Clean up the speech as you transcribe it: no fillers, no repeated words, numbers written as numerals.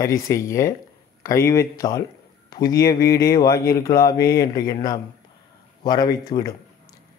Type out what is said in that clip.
சரி செய்ய கை வைத்தால் புதிய வீடே வாங்கியிருக்கலாமே என்ற எண்ணம் வரவைத்துவிடும்.